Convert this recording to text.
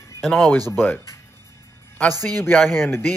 And always a but. I see you be out here in the